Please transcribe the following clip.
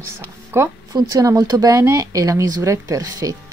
Sacco. Funziona molto bene e la misura è perfetta.